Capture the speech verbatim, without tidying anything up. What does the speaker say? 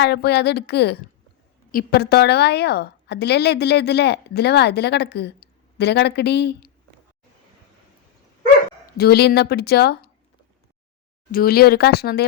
താഴെ പോയി അത് എടുക്ക്. ഇപ്പുറത്തോടെ വായോ? അതിലല്ലേ, ഇതിലെ ഇതിലെ ഇതിലെ വാ, ഇതിലെ കിടക്ക്, ഇതിലെ കിടക്കടി. ജൂലി ഇന്ന പിടിച്ചോ. ജൂലി ഒരു കഷ്ണം ദേ.